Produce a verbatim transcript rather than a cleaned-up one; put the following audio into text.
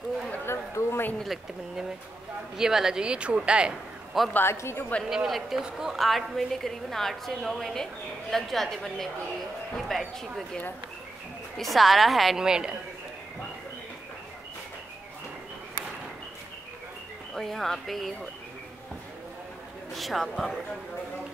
को मतलब दो महीने लगते बनने में। ये वाला जो ये छोटा है, और बाकी जो बनने में लगते हैं उसको आठ महीने, करीबन आठ से नौ महीने लग जाते बनने के लिए। ये बेडशीट वगैरह ये सारा हैंडमेड है। और यहाँ पे ये हो छापा।